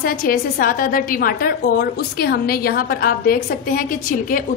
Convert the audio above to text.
6 से 7 अदद टमाटर और उसके हमने यहाँ पर आप देख सकते हैं कि छिलके।